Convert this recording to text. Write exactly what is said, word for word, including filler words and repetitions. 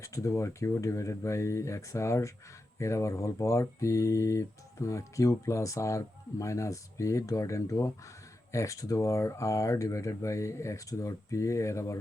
X to the power Q divided by X R এর আবার whole power P Q plus R minus P dot into X to the power R divided by X to the power P এর আবার।